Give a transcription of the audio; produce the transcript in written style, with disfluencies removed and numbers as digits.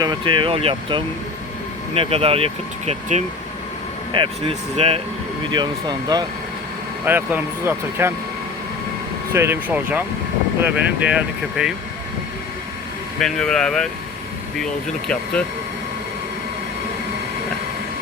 Kilometre yol yaptım. Ne kadar yakıt tükettim. Hepsini size videonun sonunda ayaklarımızı uzatırken söylemiş olacağım. Bu da benim değerli köpeğim. Benimle beraber bir yolculuk yaptı.